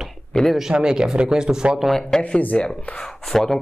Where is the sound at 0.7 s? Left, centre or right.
Centre.